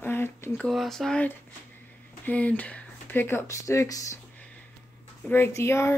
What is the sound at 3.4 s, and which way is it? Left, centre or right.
Speech, left.